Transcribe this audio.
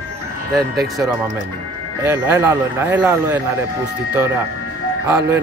Δεν ξέρω άμα μένει. Έλα, έλα άλλο ένα, έλα άλλο ένα ρε πούστη τώρα. Άλλο ένα.